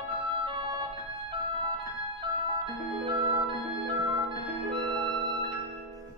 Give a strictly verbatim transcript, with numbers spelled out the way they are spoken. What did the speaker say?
(no speech)